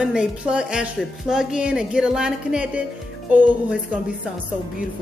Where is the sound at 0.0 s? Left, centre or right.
Centre.